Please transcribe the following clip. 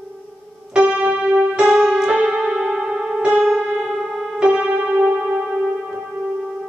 (no speech)